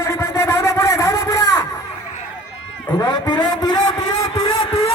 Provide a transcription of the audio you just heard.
जाऊ दे पुढे, जाऊ दे पुढे. पिरो पिरो पिरो पिरो पिरो पिरो.